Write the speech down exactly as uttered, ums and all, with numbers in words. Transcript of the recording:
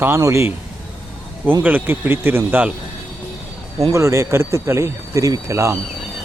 காணொளி உங்களுக்கு பிடித்திருந்தால் உங்களுடைய கருத்துக்களை தெரிவிக்கலாம்.